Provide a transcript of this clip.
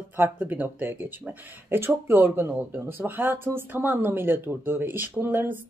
Farklı bir noktaya geçme ve çok yorgun olduğunuz ve hayatınız tam anlamıyla durduğu ve iş konularınız